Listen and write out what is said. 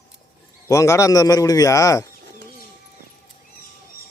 உன் கடை அந்த மாதிரி விடுவியா?